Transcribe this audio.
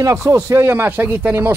Szólsz, jöjjön már segíteni most.